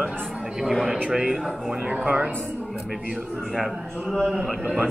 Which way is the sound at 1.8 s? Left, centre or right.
Right.